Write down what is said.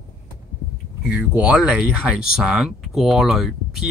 如果你係想過濾 P。